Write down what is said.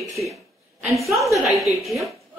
Atrium. And from the right atrium,